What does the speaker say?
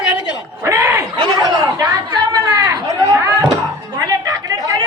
याने केला. कोणी? याने केला. टाका मला. हा, गोळे टाकले.